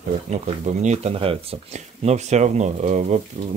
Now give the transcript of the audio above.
Ну, как бы мне это нравится. Но все равно,